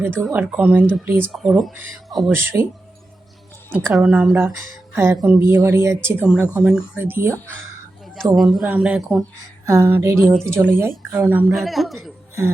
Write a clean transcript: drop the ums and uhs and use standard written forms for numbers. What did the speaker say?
দাও আর কমেন্ট তো প্লিজ করো অবশ্যই, কারণ আমরা এখন বিয়ে বাড়ি যাচ্ছি, তোমরা কমেন্ট করে দিও। তো বন্ধুরা, আমরা এখন রেডি হতে চলে যাই, কারণ আমরা এখন।